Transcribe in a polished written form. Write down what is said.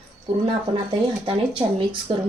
पूर्ण आपण आता हे हाताने छान मिक्स करून.